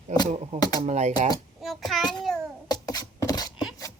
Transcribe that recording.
โอ้โหทำอะไรคะ หนูค้านอยู่